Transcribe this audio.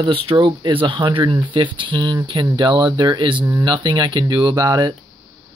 The strobe is 115 candela. There is nothing I can do about it.